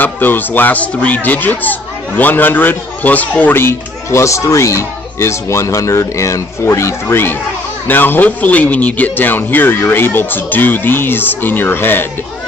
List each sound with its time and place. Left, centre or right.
0.0 s speech: left